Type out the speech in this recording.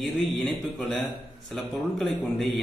இரு இணைப்புகளை சில பொருட்களை கொண்டு.